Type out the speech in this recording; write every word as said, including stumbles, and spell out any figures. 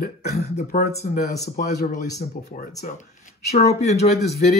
The parts and uh, supplies are really simple for it. So sure hope you enjoyed this video.